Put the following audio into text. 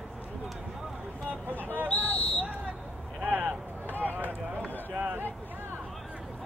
Yeah. Good job.